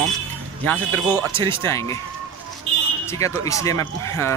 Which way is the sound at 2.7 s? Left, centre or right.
Right.